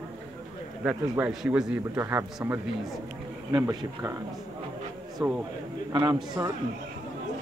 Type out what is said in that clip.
That is why she was able to have some of these membership cards. So, and I'm certain.